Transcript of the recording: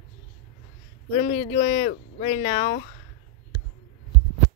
We're going to be doing it right now.